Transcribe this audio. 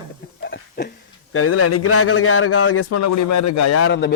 சரி, இதுல நிக்கிறாக்களுக்கு யாருக்காவது கெஸ் பண்ணக்கூடிய மாதிரி இருக்கா? யார் அந்த?